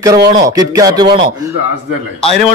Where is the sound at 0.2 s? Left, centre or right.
Right.